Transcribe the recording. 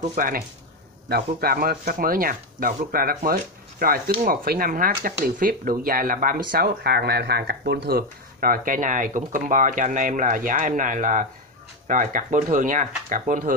Rút ra này, đầu rút ra mới rất mới nha, đầu rút ra rất mới. Rồi cứng 1,5 h, chất liệu phíp, độ dài là 36, hàng này là hàng carbon thường. Rồi cây này cũng combo cho anh em là giá em này là rồi carbon thường nha, carbon thường.